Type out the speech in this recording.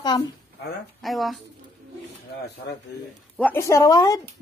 كم؟ هذا؟ أيوه. لا، شرف. إشارة واحد.